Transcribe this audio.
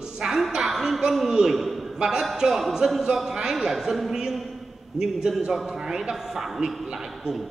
Sáng tạo nên con người và đã chọn dân Do Thái là dân riêng, nhưng dân Do Thái đã phản nghịch lại cùng.